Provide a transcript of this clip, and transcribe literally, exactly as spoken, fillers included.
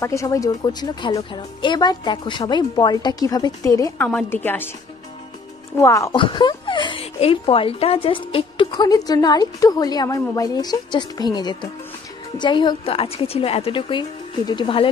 পাপাকে সবাই জোর করছিল খেলো খেলো। এবার দেখো সবাই বলটা কিভাবে তেড়ে আমার দিকে আসে। ওয়াও, এই বলটা জাস্ট একটুক্ষণের জন্য আরেকটু হলে আমার মোবাইলে এসে জাস্ট ভেঙে যেত। যাই হোক, তো আজকে ছিল এতটুকুই। ভিডিওটি ভালো।